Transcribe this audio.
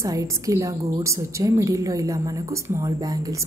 సైడ్స్కి ఇలా గోడ్స్ వచ్చాయి. మిడిల్లో ఇలా మనకు స్మాల్ బ్యాంగిల్స్.